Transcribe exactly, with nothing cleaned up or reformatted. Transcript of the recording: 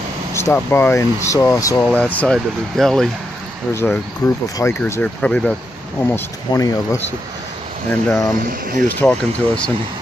Stopped by and saw us all outside of the deli. There's a group of hikers there, probably about almost twenty of us. And um, he was talking to us, and